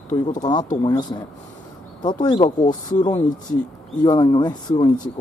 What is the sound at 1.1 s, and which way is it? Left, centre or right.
Speech, centre.